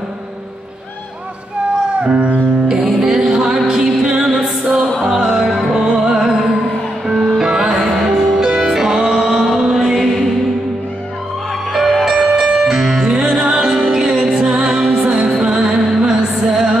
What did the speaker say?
Ain't it hard keeping it so hardcore? I'm falling. In all the good times I find myself.